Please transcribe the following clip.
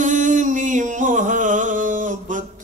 मी मोहब्बत।